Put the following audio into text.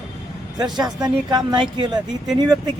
जर शासनाने काम नाही केलं, ती त्यांनी व्यक्त.